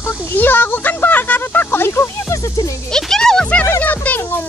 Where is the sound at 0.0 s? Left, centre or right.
Left.